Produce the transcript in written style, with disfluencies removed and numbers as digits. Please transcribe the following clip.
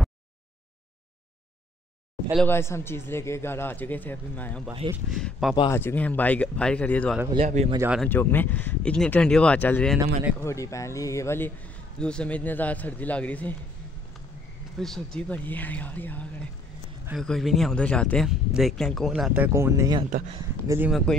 Hello guys, हम चीज़ लेके घर आ चुके थे। अभी मैं आया हूँ बाहर, पापा आ चुके हैं, बाइक बाहर करिए दोबारा खोले। अभी मैं जा रहा हूँ चौक में। इतनी ठंडी हवा चल रही है ना, मैंने हुडी पहन ली ये वाली, दूसरे में इतनी ज़्यादा सर्दी लग रही थी। फिर सर्दी पड़ी है यार, क्या करें, अगर कोई भी नहीं है उधर जाते हैं, देखते हैं कौन आता है कौन नहीं आता। गली में कोई।